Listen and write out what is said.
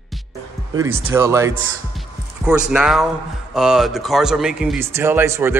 Look at these tail lights. Of course, now the cars are making these taillights where